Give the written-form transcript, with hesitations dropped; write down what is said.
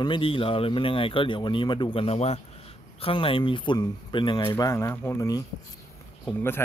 มันไม่ดีเหรอหรือมันยังไงก็เดี๋ยววันนี้มาดูกันนะว่า ข้างในมีฝุ่นเป็นยังไงบ้างนะเพราะตอนนี้ ผมก็ใช้